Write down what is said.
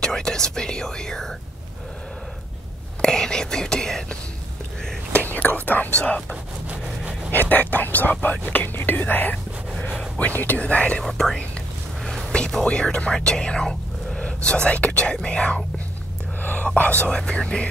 Enjoyed this video here. And if you did, can you go thumbs up? Hit that thumbs up button. Can you do that? When you do that, it will bring people here to my channel so they could check me out. Also, if you're new,